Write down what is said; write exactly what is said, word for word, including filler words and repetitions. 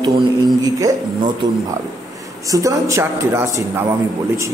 নতুন ইঙ্গিকে নতুনভাবে। সুতরাং চারটি রাশির নাম আমি বলেছি।